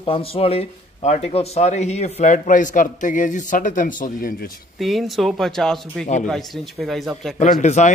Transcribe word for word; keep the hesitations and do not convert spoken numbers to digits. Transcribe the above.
पाँच सौ वाले आर्टिकल सारे ही फ्लैट प्राइस कर दिए गए जी साढ़े तीन सौ की रेंज। तीन सौ पचास रुपए की प्राइस रेंज पे गाइस आप चेक मतलब डिजाइन।